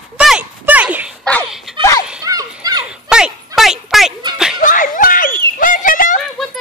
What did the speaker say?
Fight! Fight! Fight! Fight! Fight! Fight! Fight! Run! Run! Run, Jamel!